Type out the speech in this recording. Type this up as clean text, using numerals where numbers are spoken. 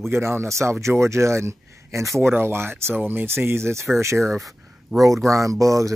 We go down to South Georgia and Florida a lot. So, I mean, it sees its fair share of road grind bugs.